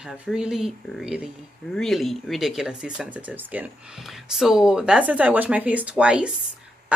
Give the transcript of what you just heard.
Have really, really, really ridiculously sensitive skin. So that's it. I washed my face twice.